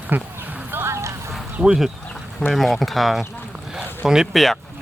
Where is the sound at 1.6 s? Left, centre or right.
Centre.